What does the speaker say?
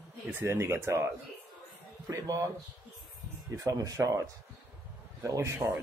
You see a nigga tall. Play ball. If I'm short, if I was short.